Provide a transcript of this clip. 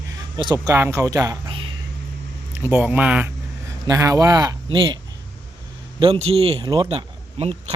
ประสบการณ์เขาจะ บอกมานะฮะว่านี่ เดิมทีรถอ่ะมัน